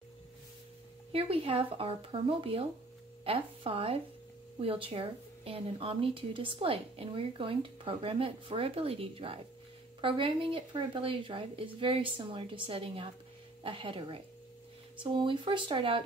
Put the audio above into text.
Here we have our Permobil F5 wheelchair and an Omni 2 display, and we're going to program it for Ability Drive. Programming it for Ability Drive is very similar to setting up a head array. So when we first start out,